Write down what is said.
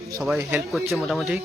সবাই হেল্প করছে মোটামুটি।